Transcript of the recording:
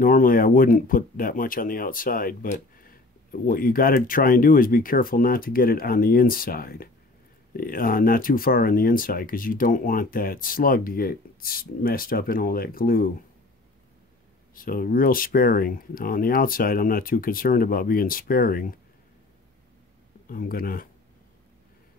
Normally I wouldn't put that much on the outside, but what you got to try and do is be careful not to get it on the inside. Not too far on the inside, because you don't want that slug to get messed up in all that glue. So real sparing. Now on the outside, I'm not too concerned about being sparing. I'm going to